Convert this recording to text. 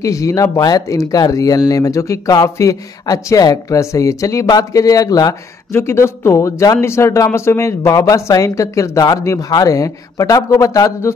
कि हीना बायत इनका real name है, जो कि काफी अच्छे एक्ट्रेस है ये। चलिए बात किया जाए अगला, जो कि दोस्तों जान निसार ड्रामा शो में बाबा साइन का किरदार निभा रहे हैं। बट आपको बता दूं।